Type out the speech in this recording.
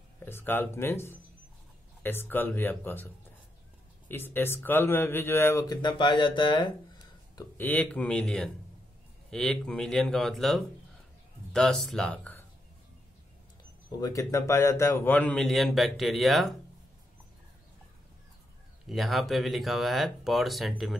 Scalp means school भी आप कह सकते हैं। इस स्कल में भी जो है वो कितना पाया जाता है, तो 1 मिलियन, 1 मिलियन का मतलब 10 लाख, वो कितना पाया जाता है, 1 मिलियन बैक्टीरिया। यहाँ पे भी लिखा हुआ है पर सेंटीमीटर।